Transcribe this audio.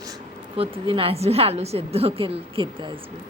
প্রতিদিন আসবে, আলু সেদ্ধ খেতে আসবে।